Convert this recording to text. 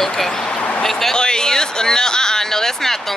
Okay. Is that or it used? No, no, that's not the